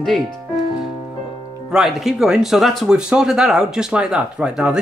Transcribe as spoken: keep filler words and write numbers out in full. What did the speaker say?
Indeed. Right, they keep going. So that's, we've sorted that out just like that. Right, now this.